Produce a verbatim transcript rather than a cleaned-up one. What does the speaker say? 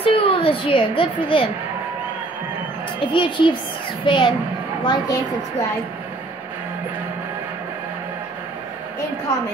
Super Bowl this year. Good for them. If you're a Chiefs fan, like and subscribe. And comment.